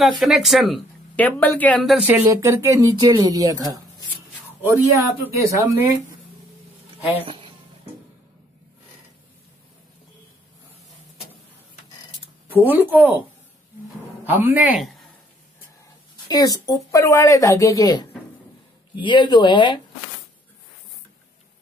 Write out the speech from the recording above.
का connection table के अंदर से लेकर के नीचे ले लिया था और ये आपके सामने है। फूल को हमने इस ऊपर वाले धागे के ये जो है।